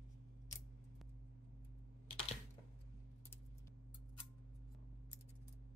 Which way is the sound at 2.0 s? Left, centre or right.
Left.